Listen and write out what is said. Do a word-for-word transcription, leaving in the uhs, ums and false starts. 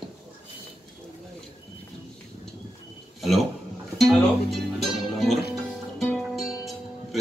Aló. Aló. Hola, amor.